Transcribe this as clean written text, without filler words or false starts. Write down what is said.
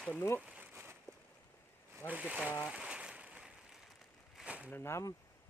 Penuh, baru kita menanam.